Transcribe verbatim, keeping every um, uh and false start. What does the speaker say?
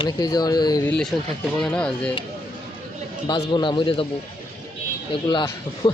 অনেকে যে রিলেশন থাকতে বলে না যে বাঁচবো না মরে যাবো, এগুলা।